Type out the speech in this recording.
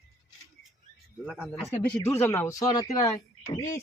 আজকে বেশি দূর যাম না, বুঝছো নাতি ভাই? এই।